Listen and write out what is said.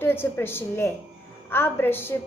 വെച്ച ബ്രഷില്ലേ, ആ ബ്രഷ്.